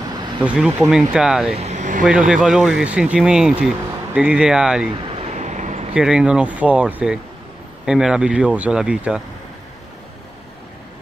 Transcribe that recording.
Lo sviluppo mentale, quello dei valori, dei sentimenti, degli ideali che rendono forte e meravigliosa la vita.